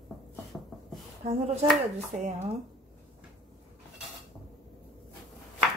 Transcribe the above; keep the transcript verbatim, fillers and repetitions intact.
반으로 잘라주세요.